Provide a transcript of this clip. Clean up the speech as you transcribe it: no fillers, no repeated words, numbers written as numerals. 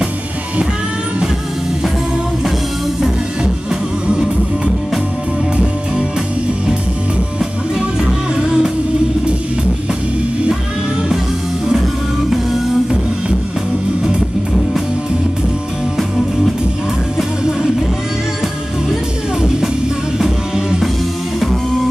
Down, down, down, down, down. I'm going down, down, down, down, down, down. I've got my head out the window, my big feet on.